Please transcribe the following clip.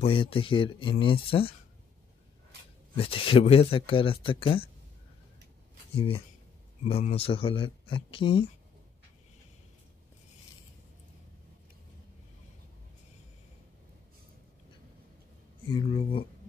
Voy a tejer en esa. Voy a sacar hasta acá. Y bien, vamos a jalar aquí. Y luego.